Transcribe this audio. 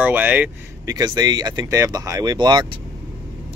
Away because I think they have the highway blocked.